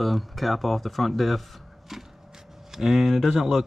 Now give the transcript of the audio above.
The cap off the front diff, and it doesn't look